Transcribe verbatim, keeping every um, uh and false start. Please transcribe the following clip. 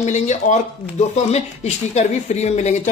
मिलेंगे और दोस्तों हमें स्टिकर भी फ्री में मिलेंगे।